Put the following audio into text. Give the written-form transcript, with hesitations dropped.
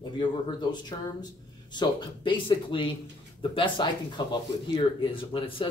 Have you ever heard those terms? So basically, the best I can come up with here is when it says